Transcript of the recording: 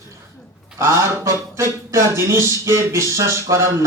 আর প্রত্যেকটা জিনিসকে বিশ্বাস করার।